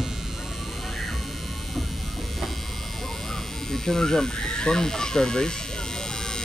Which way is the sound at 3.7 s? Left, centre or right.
Centre.